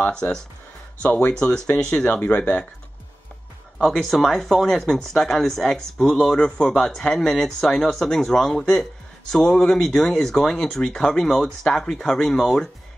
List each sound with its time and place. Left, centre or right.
0.0 s speech: centre
3.7 s speech: centre